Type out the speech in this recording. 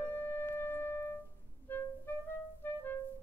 (no speech)